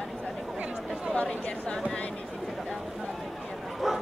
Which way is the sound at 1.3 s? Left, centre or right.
Centre.